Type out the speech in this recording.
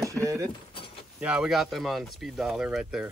Appreciate it. Yeah, we got them on speed dial. They're right there.